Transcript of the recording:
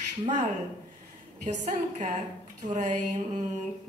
Szmal. Piosenkę, której